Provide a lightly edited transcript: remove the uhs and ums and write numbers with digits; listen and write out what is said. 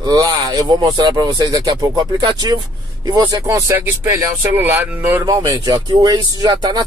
Lá eu vou mostrar para vocês daqui a pouco o aplicativo e você consegue espelhar o celular normalmente. Aqui o Waze já está na